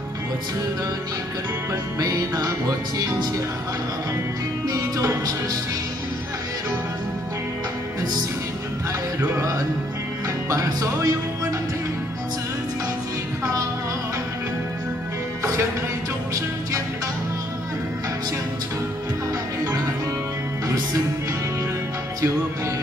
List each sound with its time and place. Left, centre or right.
2.0 s music: right
4.6 s music: right
10.5 s music: right
20.6 s music: right